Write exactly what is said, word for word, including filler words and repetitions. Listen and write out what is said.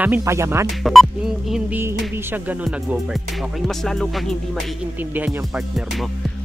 Namin payaman. Hindi, hindi siya ganun nagwo-work. Okay? Mas lalo kang hindi maiintindihan yung partner mo.